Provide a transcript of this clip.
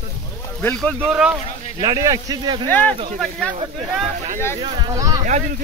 बिल्कुल दूर रहो, लड़ी अच्छी देखनी हो तो।